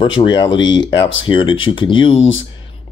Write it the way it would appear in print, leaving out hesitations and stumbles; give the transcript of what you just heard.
Virtual reality apps here that you can use.